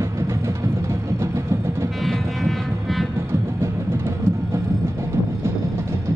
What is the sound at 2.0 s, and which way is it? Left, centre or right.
Vehicle, centre.